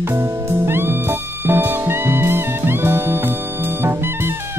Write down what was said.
(no speech)